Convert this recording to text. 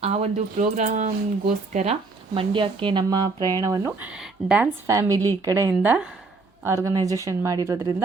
ಆ ಒಂದು ಪ್ರೋಗ್ರಾಮ್ಗೋಸ್ಕರ ಮಂಡ್ಯಕ್ಕೆ ನಮ್ಮ ಪ್ರಯಾಣವನ್ನು ಡ್ಯಾನ್ಸ್ ಫ್ಯಾಮಿಲಿ ಕಡೆಯಿಂದ ಆರ್ಗನೈಸೇಷನ್ ಮಾಡಿರೋದ್ರಿಂದ.